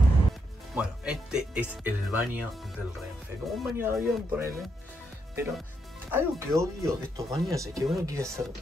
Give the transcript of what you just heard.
Bueno, este es el baño del Renfe. Como un baño de avión, ponele. Pero algo que odio de estos baños es que uno quiere hacer